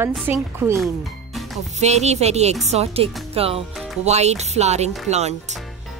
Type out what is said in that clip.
Dancing Queen, a very, very exotic wide flowering plant.